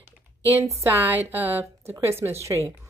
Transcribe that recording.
inside of the Christmas tree.